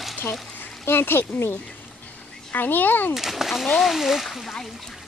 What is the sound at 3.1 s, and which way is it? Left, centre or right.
A woman's voice, centre.